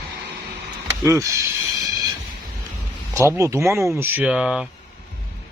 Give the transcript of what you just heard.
Üf. Kablo duman olmuş ya.